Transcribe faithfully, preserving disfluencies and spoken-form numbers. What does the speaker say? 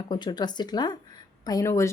కొంచెం డ్రెస్ ఇట్లా పైన.